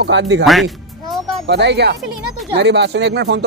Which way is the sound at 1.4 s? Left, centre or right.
Right.